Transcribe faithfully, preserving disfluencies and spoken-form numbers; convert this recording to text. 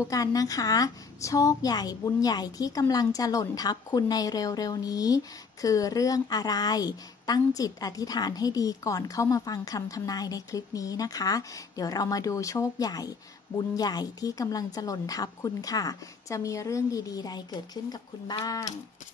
กันนะคะ โชคใหญ่บุญใหญ่ที่กำลังจะหล่นทับคุณในเร็วๆนี้ คือเรื่องอะไร ตั้งจิตอธิษฐานให้ดีก่อนเข้ามาฟังคำทำนายในคลิปนี้นะคะ เดี๋ยวเรามาดูโชคใหญ่บุญใหญ่ที่กำลังจะหล่นทับคุณค่ะ จะมีเรื่องดีๆใดเกิดขึ้นกับคุณบ้าง